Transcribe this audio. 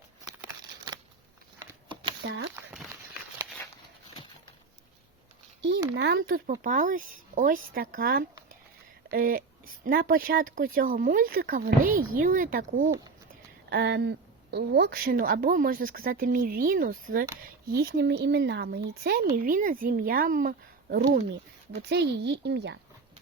Так. І нам тут попалась ось така. На початку цього мультика вони їли таку локшину, або, можна сказати, мівіну з їхніми іменами. І це мівіна з ім'ям Румі, бо це її ім'я.